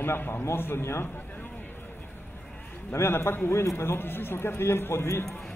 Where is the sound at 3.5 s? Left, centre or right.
Left.